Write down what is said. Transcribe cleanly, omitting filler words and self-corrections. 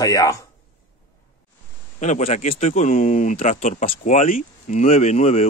Allá. Bueno, pues aquí estoy con un tractor Pasquali 991.